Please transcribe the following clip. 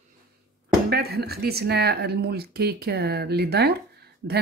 من بعد خديت هنا ال moule cake اللي داير.